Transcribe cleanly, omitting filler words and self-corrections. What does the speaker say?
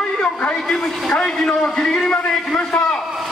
いよ会議のギリギリまで来ました。